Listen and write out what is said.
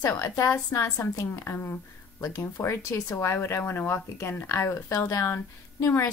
So that's not something I'm looking forward to, so why would I want to walk again? I fell down numerous